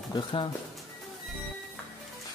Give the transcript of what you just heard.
دخان.